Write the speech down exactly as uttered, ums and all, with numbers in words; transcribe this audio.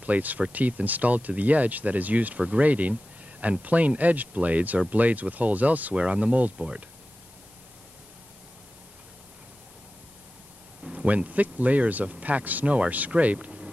Plates for teeth installed to the edge that is used for grading, and plain edged blades or blades with holes elsewhere on the moldboard. When thick layers of packed snow are scraped,